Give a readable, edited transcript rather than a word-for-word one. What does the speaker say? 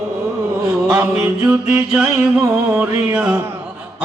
আমি যদি যাই মরিয়া।